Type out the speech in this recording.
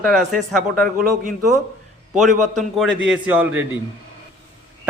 আছে, সাপোর্টারগুলোও কিন্তু পরিবর্তন করে দিয়েছি অলরেডি।